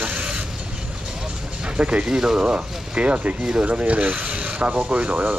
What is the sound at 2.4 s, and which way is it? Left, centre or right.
Speech, right.